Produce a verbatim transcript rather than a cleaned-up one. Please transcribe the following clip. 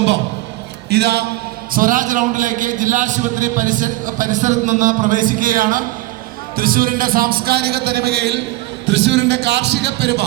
ഇതാ സ്വരാജ് റൗണ്ടിലേക്ക് ജില്ലാ ആശുപത്രി പരിസ പരിസരത്ത് നിന്ന് പ്രവേശിക്കുകയാണ്. തൃശ്ശൂരിന്റെ സാംസ്കാരിക തനിമയിൽ തൃശ്ശൂരിന്റെ കാർഷിക പെരുമ.